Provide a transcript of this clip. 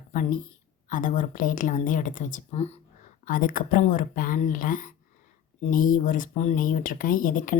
பண்ணி அதை ஒரு பிளேட்டில் வந்து எடுத்து வச்சுப்போம். அதுக்கப்புறம் ஒரு பேனில் நெய், ஒரு ஸ்பூன் நெய் விட்டுருக்கேன். எதுக்கு?